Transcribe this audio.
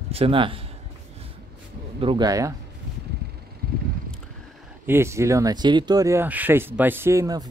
Цена другая. Есть зеленая территория, 6 бассейнов,